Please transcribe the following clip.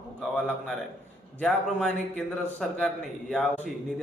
भोगावा लागणार आहे. ज्याप्रमाणे केंद्र सरकारने यावर्षी.